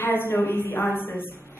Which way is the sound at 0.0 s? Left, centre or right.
Left.